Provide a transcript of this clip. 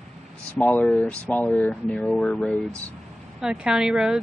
Smaller, narrower roads. County roads.